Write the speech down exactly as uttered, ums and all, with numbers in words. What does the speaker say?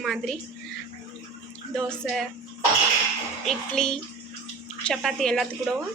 மாதிரி தோசை, இட்லி, சப்பாத்தி எல்லாத்துக்கூடவும்.